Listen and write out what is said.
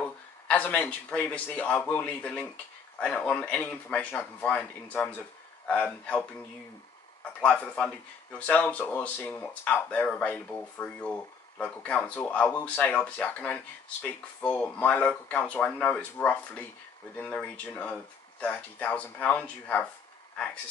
As I mentioned previously, I will leave a link on any information I can find in terms of helping you apply for the funding yourselves or seeing what's out there available through your local council. I will say, obviously, I can only speak for my local council. I know it's roughly within the region of £30,000 you have access.